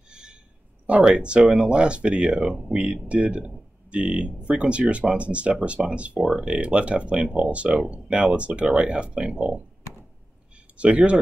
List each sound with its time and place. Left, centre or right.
0.1 s a sound: centre
1.0 s speech: centre
10.8 s speech: centre